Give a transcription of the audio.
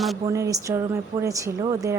আমার বোনের স্টোর রুমে পড়েছিল, ওদের।